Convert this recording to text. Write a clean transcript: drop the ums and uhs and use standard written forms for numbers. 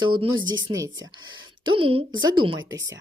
Одно здійсниться. Тому задумайтеся.